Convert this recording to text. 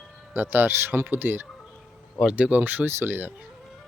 না তার সম্পদের অর্ধেক অংশই চলে যাবে?